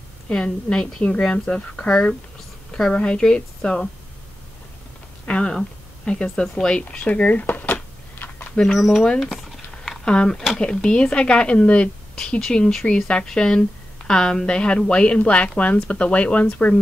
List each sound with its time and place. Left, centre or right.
0.3 s a woman's voice: centre
5.2 s a woman's voice: left
7.7 s a sound: left
8.7 s speech: centre
9.2 s a sound: centre
10.0 s speech: centre
10.3 s speech: centre
10.6 s a woman's voice: centre
12.2 s a woman's voice: centre